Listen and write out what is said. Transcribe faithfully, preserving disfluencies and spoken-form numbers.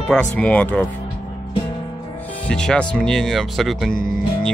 Просмотров. Сейчас мне абсолютно не